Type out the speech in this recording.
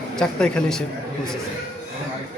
চাকতাইখালী এসে পৌঁছেছে।